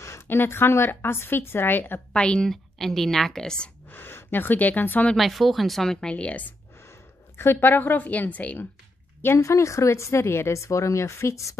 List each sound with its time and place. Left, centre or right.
0.3 s speech: left
2.1 s a woman's voice: centre
2.5 s a woman's voice: centre
3.9 s speech: left
5.1 s speech: centre; by 6.4 s left
6.8 s a woman's voice: left
9.4 s speech: left